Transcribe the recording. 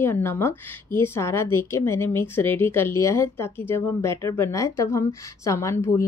और नमक, ये सारा दे के मैंने मिक्स रेडी कर लिया है, ताकि जब हम बैटर बनाएं तब हम सामान भूल।